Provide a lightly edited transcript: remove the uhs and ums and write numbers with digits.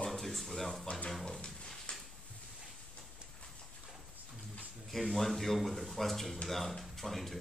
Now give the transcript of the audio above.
Politics without finality? Can one deal with a question without trying to